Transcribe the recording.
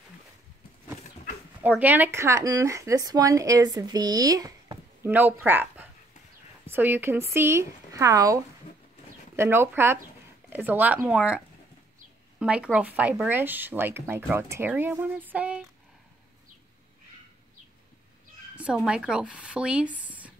Organic cotton. This one is the No Prep. So you can see how the No Prep is a lot more microfiberish, like micro terry, I want to say. So micro fleece.